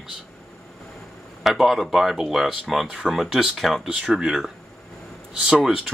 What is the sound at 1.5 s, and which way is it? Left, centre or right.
Speech, centre.